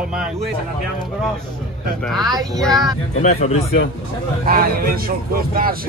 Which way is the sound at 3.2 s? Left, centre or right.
Left.